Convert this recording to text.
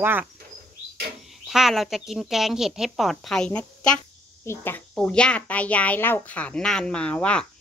ว่า ถ้าเราจะกินแกงเห็ดให้ปลอดภัยนะจ๊ะนี่จ้ะปู่ย่าตายายเล่าขานนานมาว่า